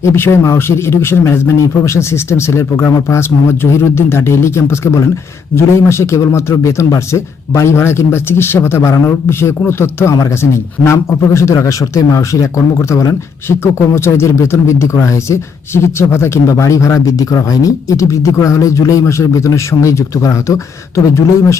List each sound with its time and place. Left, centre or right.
0.0 s a man's voice: left
13.6 s speech: left